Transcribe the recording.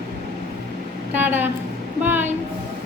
Tata, bye.